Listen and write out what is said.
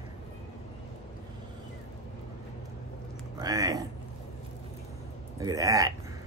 Man, look at that.